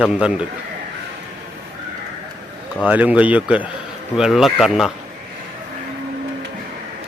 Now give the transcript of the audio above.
ചന്തണ്ട്. കാലും കയ്യൊക്കെ വെള്ളക്കണ്ണ.